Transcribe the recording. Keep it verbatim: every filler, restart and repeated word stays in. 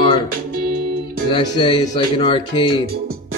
As I say, it's like an arcade.